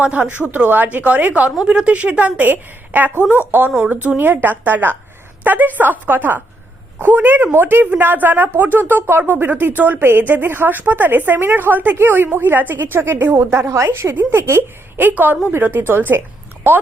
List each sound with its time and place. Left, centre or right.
0.0 s a woman's voice: right
4.2 s speech: right
13.4 s a woman's voice: right
13.8 s a woman's voice: right
15.0 s speech: right